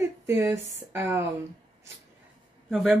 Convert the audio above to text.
This November.